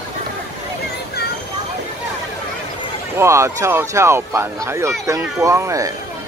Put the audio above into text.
哇，跷跷板还有灯光哎。